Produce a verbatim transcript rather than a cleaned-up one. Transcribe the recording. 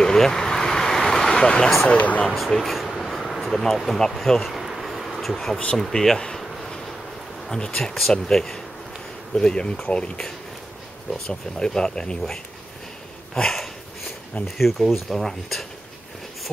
Earlier, but less so than last week, to the Malcolm Uphill to have some beer and a tech Sunday with a young colleague or something like that anyway. And here goes the rant.